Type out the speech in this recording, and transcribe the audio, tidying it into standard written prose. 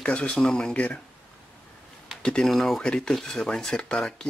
Caso es una manguera. Aquí tiene un agujerito, este se va a insertar aquí.